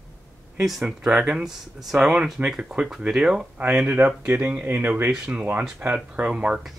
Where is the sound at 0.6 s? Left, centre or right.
Centre.